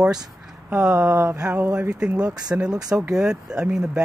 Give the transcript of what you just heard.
Of how everything looks, and it looks so good. I mean, the